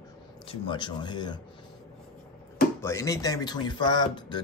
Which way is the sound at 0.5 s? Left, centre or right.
Centre.